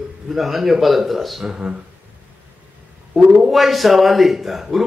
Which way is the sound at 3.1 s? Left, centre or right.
Centre.